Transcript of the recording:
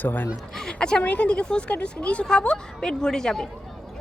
হয় না। আচ্ছা, আমরা এখান থেকে ফুচকা টুচকা কিছু খাবো, পেট ভরে যাবে।